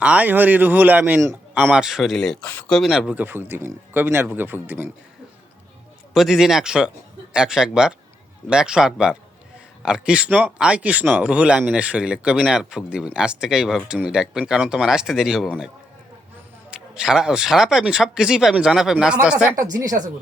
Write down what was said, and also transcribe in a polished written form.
আয় হরি রুহুল আমিন আমার শরীরে, কবিনার বুকে ফুক দিবেন, কবিনার বুকে ফুক দিবেন। প্রতিদিন 101 বার বা 108 বার। আর কৃষ্ণ আয় কৃষ্ণ রুহুল আমিনের শরীরে কবিনার ফুক দিবেন। আজ থেকে এইভাবে তুমি ডাকবেন, কারণ তোমার আসতে দেরি হবে অনেক। সারা সারা পাইবেন, সব কিছুই পাইবেন, জানা পাইবেন আস্তে আস্তে। আমার কাছে একটা জিনিস আছে।